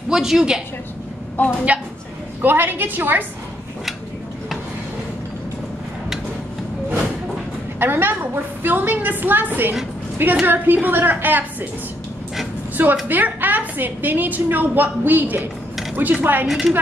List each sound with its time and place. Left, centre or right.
0.1 s a woman's voice: centre
1.3 s a woman's voice: left
2.4 s a woman's voice: right
7.8 s a woman's voice: right
12.8 s a woman's voice: right
16.4 s a woman's voice: centre